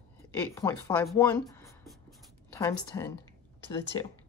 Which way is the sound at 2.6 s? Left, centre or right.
Centre.